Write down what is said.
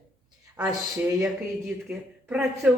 А ще який, дітки, працьовитий.